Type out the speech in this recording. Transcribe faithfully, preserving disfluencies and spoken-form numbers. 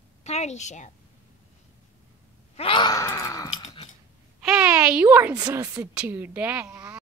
Party show. Hey, you weren't supposed to do that.